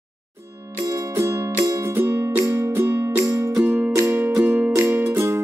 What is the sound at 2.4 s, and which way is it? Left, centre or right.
Music, right.